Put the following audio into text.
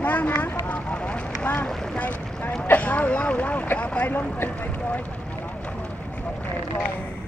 มา มา มา ไป ไป เล่า เล่า เล่า เอาไปลงไป ไปปล่อย โอเค ปล่อย